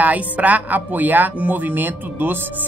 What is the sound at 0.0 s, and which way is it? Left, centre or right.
Speech, right.